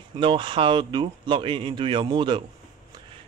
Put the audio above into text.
Know how to log in into your Moodle.